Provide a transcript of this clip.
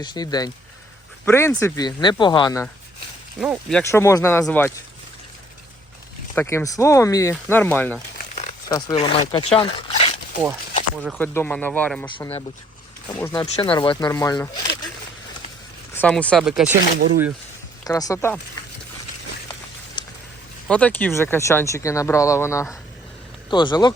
День. В принципі, непогана. Ну, якщо можна назвати таким словом її, нормально. Зараз виламай качан. О, може, хоч вдома наваримо що-небудь. Та можна взагалі нарвати нормально. Сам у себе качани ворую. Красота. Отакі вже качанчики набрала вона. Тоже.